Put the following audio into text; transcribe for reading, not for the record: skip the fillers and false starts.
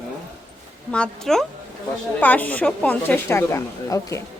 মাত্র 550 টাকা। ওকে।